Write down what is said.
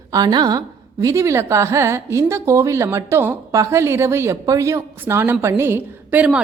ஆனால் விதிவிலக்காக இந்த கோவிலில் மட்டும் பகல் இரவு எப்பொழுதும் ஸ்நானம் பண்ணி பெருமாள்.